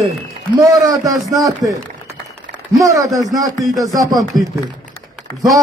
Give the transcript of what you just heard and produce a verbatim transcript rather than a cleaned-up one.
Mora da znate, mora da znate i da zapamtite.